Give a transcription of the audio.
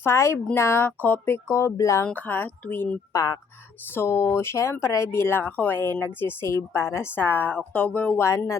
5 na Kopiko Blanca Twin Pack. So, syempre, bilang ako eh nagsisave para sa October 1 na.